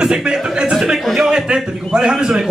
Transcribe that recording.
Este se me cogió, mi compadre Jaime se me cogió.